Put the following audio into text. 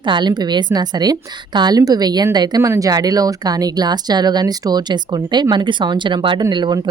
తాలింపు వేసినా సరే, తాలింపు వేయంది అయితే మనం జాడీలో కానీ గ్లాస్ జార్లో కానీ స్టోర్ చేసుకుంటే మనకి సంవత్సరం పాటు నిల్వ ఉంటుంది.